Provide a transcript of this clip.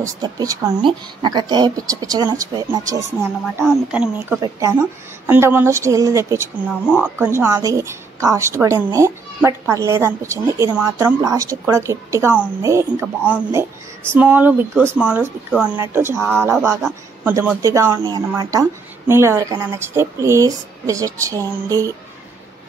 తెప్పించుకోండి. నాకైతే పిచ్చ పిచ్చగా నచ్చేసింది అన్నమాట. అందుకని మీకు పెట్టాను. అంతకుముందు స్టీల్ తెప్పించుకున్నాము, కొంచెం అది కాస్ట్ పడింది, బట్ పర్లేదు అనిపించింది. ఇది మాత్రం ప్లాస్టిక్ కూడా గట్టిగా ఉంది, ఇంకా బాగుంది. Small big small big అన్నట్టు చాలా బాగా ముద్దు ముద్దుగా ఉన్నాయి అన్నమాట. మీలో ఎవరికైనా నచ్చితే ప్లీజ్ విజిట్ చేయండి.